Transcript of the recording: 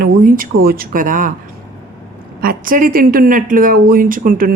ఊహించుకోవచ్చు కదా. పచ్చడి తింటున్నట్లుగా ఊహించుకుంటున్న.